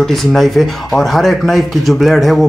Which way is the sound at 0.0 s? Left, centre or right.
Centre.